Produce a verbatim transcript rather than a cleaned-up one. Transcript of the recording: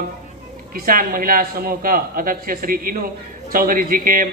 किसान महिला समूह का अध्यक्ष श्री इनु चौधरी जी के।